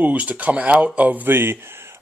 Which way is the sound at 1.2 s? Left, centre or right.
Right.